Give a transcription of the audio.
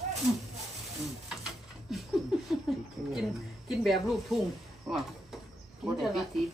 กินแบบลูกทุ่ง ว่าบ่ได้พิถี